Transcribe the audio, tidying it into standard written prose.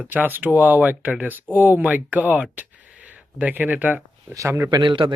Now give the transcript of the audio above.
Just wow একটা dress, ও মাই god. দেখেন এটা সামনের প্যানেলটা।